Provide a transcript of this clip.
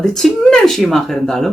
அது சின்ன விஷயமாக இருந்தாலும்.